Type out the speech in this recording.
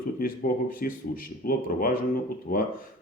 Присутність Бога всіх сущих було проваджено у